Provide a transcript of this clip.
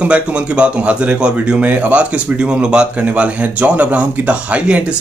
Back to मन की बात, हम हाजिर है एक और वीडियो में। अब आज के इस वीडियो में हम लोग बात करने वाले हैं जॉन अब्राहम की the highly.